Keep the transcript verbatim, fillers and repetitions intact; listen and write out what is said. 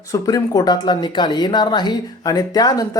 Supreme कोर्टातला निकाल येणार नाही आणि त्यानंतर.